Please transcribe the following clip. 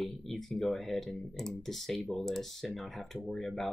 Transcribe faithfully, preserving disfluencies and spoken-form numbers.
You can go ahead and, and disable this and not have to worry about.